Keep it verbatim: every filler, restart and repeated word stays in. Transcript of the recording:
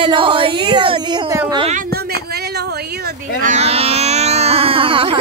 Los oídos, dijiste vos. Ah, no me duelen los oídos, dije. Ah.